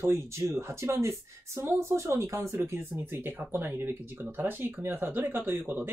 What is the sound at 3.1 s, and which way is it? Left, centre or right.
Speech, right.